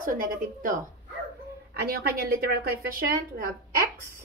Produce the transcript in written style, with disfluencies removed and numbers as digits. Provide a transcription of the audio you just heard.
So, negative to. Ano yung kanyang literal coefficient? We have x.